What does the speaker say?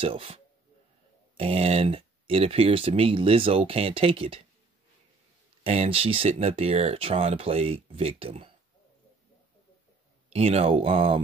And it appears to me Lizzo can't take it. And she's sitting up there trying to play victim. You know,